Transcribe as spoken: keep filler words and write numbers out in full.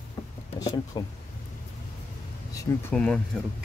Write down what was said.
신품. 신품은 이렇게.